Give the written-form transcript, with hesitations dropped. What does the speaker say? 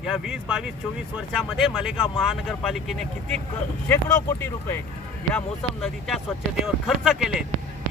या 20, 22, 24 वर्षामध्ये मालेगाव महानगरपालिकेने किती शेकडो कोटी रुपये या मोसम नदीच्या स्वच्छतेवर खर्च केलेत.